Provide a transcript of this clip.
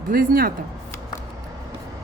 Близнята.